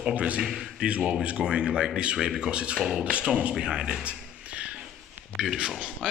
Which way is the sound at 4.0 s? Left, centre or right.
Right.